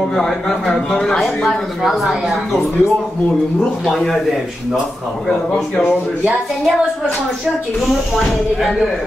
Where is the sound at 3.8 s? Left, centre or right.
Centre.